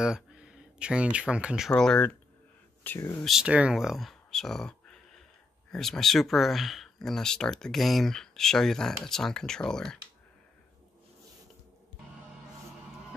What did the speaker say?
Change from controller to steering wheel. So here's my Supra. I'm gonna start the game to show you that it's on controller.